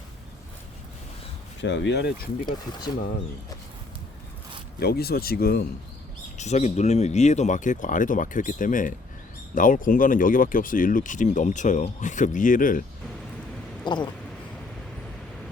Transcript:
자, 위아래 준비가 됐지만 여기서 지금 주사기 누르면 위에도 막혀있고 아래도 막혀있기 때문에 나올 공간은 여기밖에 없어. 일로 기름이 넘쳐요. 그러니까 위에를 밀어줍니다.